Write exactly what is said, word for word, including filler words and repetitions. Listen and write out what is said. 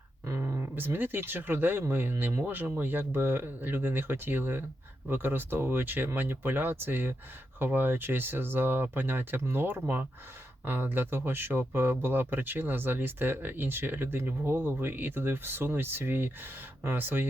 М, Змінити інших людей ми не можемо, як би люди не хотіли, використовуючи маніпуляції, ховаючись за поняттям норма, а, для того, щоб була причина залізти іншій людині в голову і туди всунуть свій, а, свої.